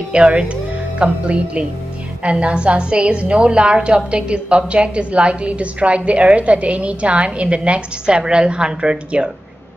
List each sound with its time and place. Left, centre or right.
0.1 s a woman's voice: right